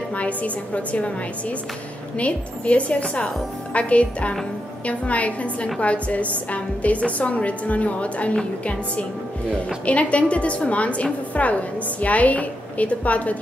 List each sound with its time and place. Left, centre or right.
0.1 s a woman's voice: left
2.1 s a woman's voice: left
9.8 s a woman's voice: left